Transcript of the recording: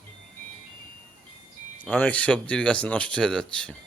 অনেক সবজির গাছ নষ্ট হয়ে যাচ্ছে।